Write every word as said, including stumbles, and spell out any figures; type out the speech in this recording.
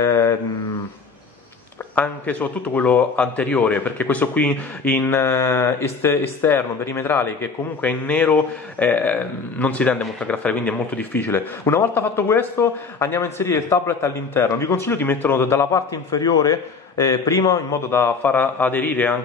Ehm, anche e soprattutto quello anteriore, perché questo qui in eh, esterno perimetrale, che comunque è in nero, eh, non si tende molto a graffiare, quindi è molto difficile. Una volta fatto questo, andiamo a inserire il tablet all'interno. Vi consiglio di metterlo dalla parte inferiore eh, prima, in modo da far aderire anche.